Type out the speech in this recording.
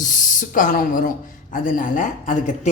காரம் வரும். அதனால் அதுக்கு.